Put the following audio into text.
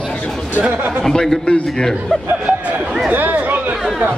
I'm playing good music here.